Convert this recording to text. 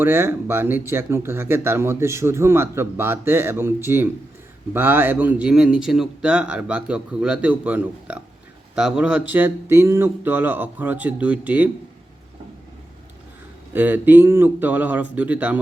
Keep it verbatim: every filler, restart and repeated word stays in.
বা নিচে এক নুক্তা থাকে, তার মধ্যে শুধুমাত্র বাতে এবং জিম, বা এবং জিমের নিচে নুক্তা আর বাকি অক্ষরগুলোতে উপরে নুক্তা। তারপর হচ্ছে তিন নুক্তাওয়ালা অক্ষর হচ্ছে দুইটি, তিন নুক্তাওয়ালা হরফ দুটি, তার।